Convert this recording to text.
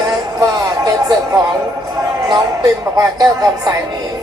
ว่าเกมเสิร์ฟของ น้องปิมประภาแก้วคำใสนี่